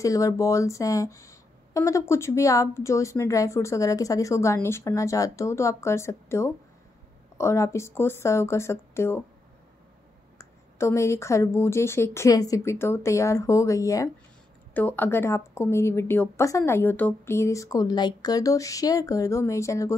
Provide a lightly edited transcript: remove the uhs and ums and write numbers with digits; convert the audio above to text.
Silver balls हैं, या मतलब कुछ भी आप जो इसमें ड्राई फ्रूट्स वगैरह के साथ इसको गार्निश करना चाहते हो तो आप कर सकते हो और आप इसको सर्व कर सकते हो। तो मेरी खरबूजे शेक की रेसिपी तो तैयार हो गई है। तो अगर आपको मेरी वीडियो पसंद आई हो तो प्लीज़ इसको लाइक कर दो, शेयर कर दो, मेरे चैनल को।